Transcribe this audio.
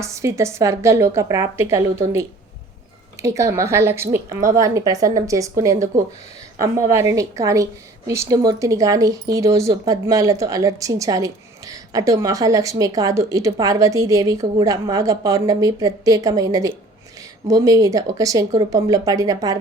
శాశ్వత స్వర్గలోక ప్రాప్తి కలుగుతుంది. ఇక మహాలక్ష్మి అమ్మవారిని ప్రసన్నం చేసుకునేందుకు అమ్మవారిని కానీ విష్ణుమూర్తిని కానీ ఈరోజు పద్మాలతో అలర్చించాలి. అటు మహాలక్ష్మి కాదు, ఇటు పార్వతీదేవికి కూడా మాఘ పౌర్ణమి ప్రత్యేకమైనది. భూమి మీద ఒక శంకు రూపంలో పడిన.